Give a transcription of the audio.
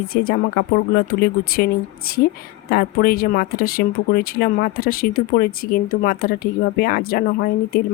যে জামা কাপড়গুলো তুলে গুছিয়ে নিচ্ছি। তারপরে এই যে মাথাটা শ্যাম্পু করেছিলাম, মাথাটা সিঁদুর পরেছি কিন্তু মাথাটা ঠিকভাবে আঁচড়ানো হয়নি, তেল।